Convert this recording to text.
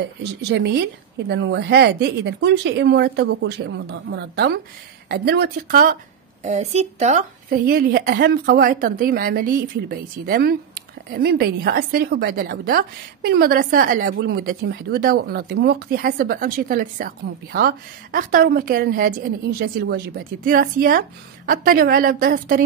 جميل إذا وهادئ. إذا كل شيء مرتب وكل شيء منظم. عندنا الوثيقة 6 فهي لها أهم قواعد تنظيم عملي في البيت. إذا من بينها أستريح بعد العودة من المدرسة، ألعب لمدة محدودة وأنظم وقتي حسب الأنشطة التي سأقوم بها، أختار مكانا هادئا لإنجاز الواجبات الدراسية، أطلع على دفتر.